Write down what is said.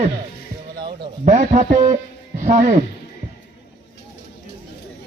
Bat হাতে সাহেব।